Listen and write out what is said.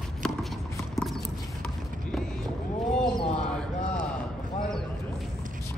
Oh my God.